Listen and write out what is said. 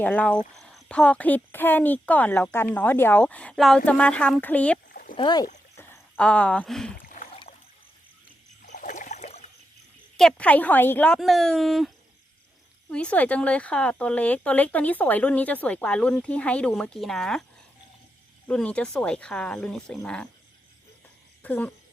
ดี๋ยวเราพอคลิปแค่นี้ก่อนแล้วกันเนาะเดี๋ยวเราจะมาทำคลิป เอ้ย เก็บไข่หอยอีกรอบหนึ่ง วิสวยจังเลยค่ะ ตัวเล็กตัวเล็กตัวนี้สวยรุ่นนี้จะสวยกว่ารุ่นที่ให้ดูเมื่อกี้นะ รุ่นนี้จะสวยค่ะ รุ่นนี้สวยมาก คือ